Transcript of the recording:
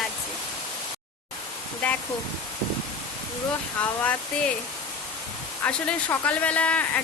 লাগছে। দেখো পুরো হাওয়াতে। আসলে সকালবেলা।